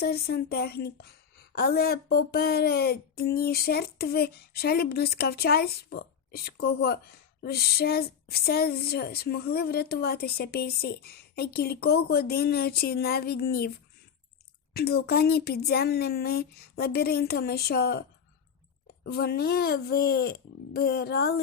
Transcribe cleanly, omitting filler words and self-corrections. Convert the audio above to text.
Сантехнік. Але попередні жертви жалібно скавчальського все ж змогли врятуватися після кількох годин чи навіть днів блукання підземними лабіринтами, що вони вибирали.